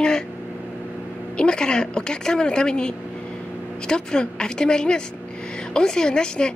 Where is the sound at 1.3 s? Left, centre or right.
Centre.